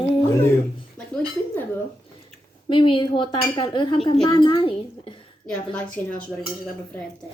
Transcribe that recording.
ลืม Maar ik nooit punten hebben. ไม่มีโทรตามกันเออทำการบ้านนะอย่างงี้ Ja, vandaag is geen huiswerk, dus we hebben vrije tijd.